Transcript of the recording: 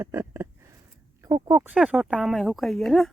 કોક કોક છે સોટા, આમાં હુકાઈ ગયા ને.